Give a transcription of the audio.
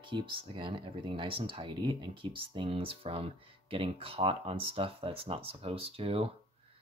Keeps, again, everything nice and tidy and keeps things from getting caught on stuff that's not supposed to.